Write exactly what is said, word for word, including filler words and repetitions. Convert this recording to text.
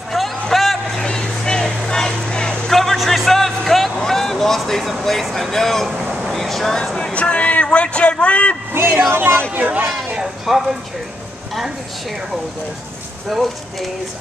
Cut back! Coventry says cut back! The law stays in place. I know the insurance will be Coventry, rich and rude! We don't like your Coventry and its shareholders, those days.